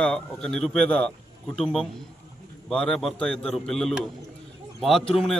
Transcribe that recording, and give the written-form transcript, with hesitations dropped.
ఒక నిరుపేద కుటుంబం, భార్య భర్త ఇద్దరు పిల్లలు బాత్రూమ్నే.